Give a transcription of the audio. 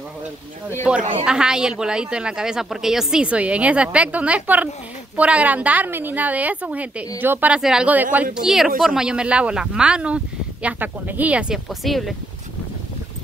Ajá, y el voladito en la cabeza, porque yo sí soy en ese aspecto, no es por agrandarme ni nada de eso, gente. Yo para hacer algo de cualquier forma, yo me lavo las manos y hasta con lejía si es posible.